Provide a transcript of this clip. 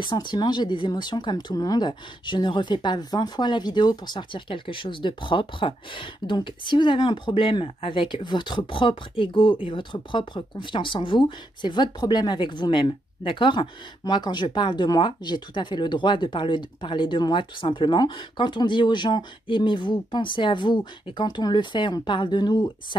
Sentiments, j'ai des émotions comme tout le monde. Je ne refais pas 20 fois la vidéo pour sortir quelque chose de propre. Donc, si vous avez un problème avec votre propre ego et votre propre confiance en vous, c'est votre problème avec vous-même. D'accord? Moi, quand je parle de moi, j'ai tout à fait le droit de parler de moi, tout simplement. Quand on dit aux gens, aimez-vous, pensez à vous, et quand on le fait, on parle de nous, ça